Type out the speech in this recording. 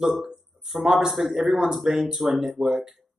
Look, from my perspective, everyone's been to a network.